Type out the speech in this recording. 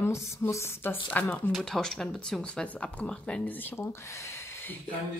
Muss das einmal umgetauscht werden, beziehungsweise abgemacht werden, die Sicherung. Ich kann